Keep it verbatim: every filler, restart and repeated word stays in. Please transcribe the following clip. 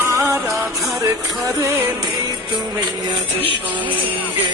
আর আধার ঘরে নেই তুমি আজ সঙ্গে।